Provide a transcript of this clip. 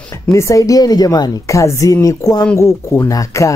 Nisaidieni jamani, kazini kwangu kuna.